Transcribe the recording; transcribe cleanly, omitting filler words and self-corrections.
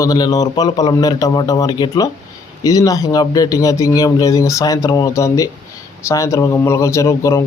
180 రూపాయలు పలమనేరు టమాటా మార్కెట్లో. ఇది నా ఇంకా అప్డేట్. ఇంకా అయితే ఇంకేం లేదు. ఇంకా సాయంత్రం అవుతుంది. సాయంత్రం ఇంకా మొలకల చెరువు గుర్రం.